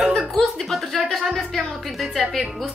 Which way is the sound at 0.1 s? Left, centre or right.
Centre.